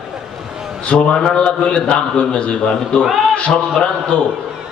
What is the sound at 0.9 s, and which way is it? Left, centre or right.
Speech, left.